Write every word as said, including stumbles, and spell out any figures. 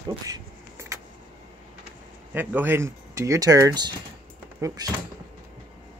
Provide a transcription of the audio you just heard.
Oops. Yeah, go ahead and do your turds. Oops.